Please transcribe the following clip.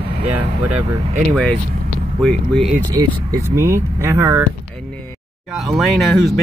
Yeah, whatever. Anyways, it's me and her, and then got Elena, who's been.